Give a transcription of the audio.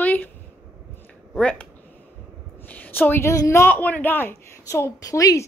Rip. So he does not want to die. So please.